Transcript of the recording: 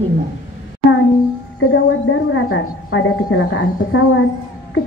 Menangani kegawatdaruratan pada kecelakaan pesawat.